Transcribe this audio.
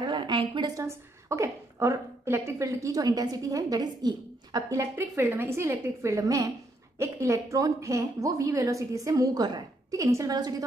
And equidistance, okay. और electric field की जो इंटेंसिटी है that is E। अब इलेक्ट्रिक फील्ड में, इसी इलेक्ट्रिक फील्ड में एक इलेक्ट्रॉन है वो we velocity से मूव कर रहा है, ठीक है। इनिशियल वेलोसिटी तो